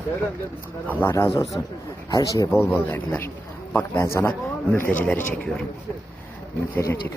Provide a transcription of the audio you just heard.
Allah razı olsun. Her şeyi bol bol verdiler. Bak ben sana mültecileri çekiyorum. Mülteci çekiyorum.